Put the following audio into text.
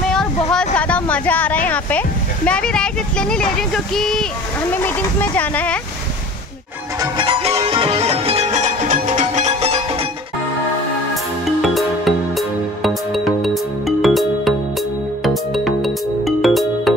और बहुत ज़्यादा मज़ा आ रहा है यहाँ पे। मैं भी राइड इसलिए नहीं ले रही हूँ क्योंकि हमें मीटिंग्स में जाना है।